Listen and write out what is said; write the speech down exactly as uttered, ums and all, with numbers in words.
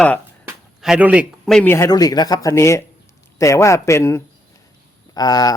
ไฮดรอลิกไม่มีไฮดรอลิกนะครับคันนี้แต่ว่าเป็น อ่า